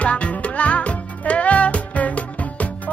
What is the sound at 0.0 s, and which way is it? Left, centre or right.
Music, left.